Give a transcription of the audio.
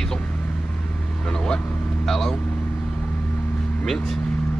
Basil, don't know what, aloe, mint.